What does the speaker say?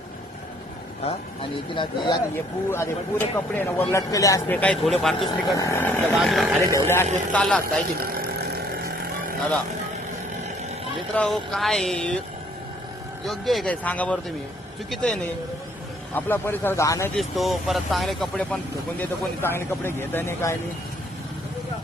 हा, आणि इथे आता हे पुरे कपडे ना वर लटकले असते, काही थोडेफार दुसरीकडे त्या बाजूला खाली ठेवले असते तर चाललं असतं, आहे की नाही दादा? मित्र हो, काय आहे? योग्य आहे काय सांगा बरं तुम्ही? चुकीचं आहे नाही? आपला परिसर घाण दिसतो, परत चांगले कपडे पण फेकून देतो कोणी, चांगले कपडे घेत नाही, काय नाही.